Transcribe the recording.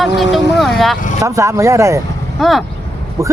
คือซุมื้อละ 33 มายายได้ เออ